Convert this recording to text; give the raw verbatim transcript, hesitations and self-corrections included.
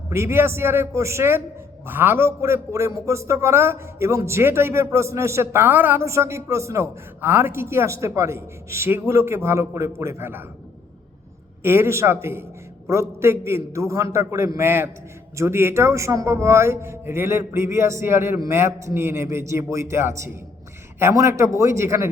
Previous ইয়ারের question ভালো করে পড়ে মুখস্থ করা এবং যে টাইপের প্রশ্ন এসছে তার আনুষঙ্গিক প্রশ্ন আর কি কি আসতে পারে সেগুলোকে ভালো করে পড়ে ফেলা। এর সাথে প্রত্যেক দিন দু ঘন্টা করে ম্যাথ, যদি এটাও সম্ভব হয় রেলের প্রিভিয়াস ইয়ারের ম্যাথ নিয়ে নেবে যে বইতে আছে, এমন একটা বই যেখানে।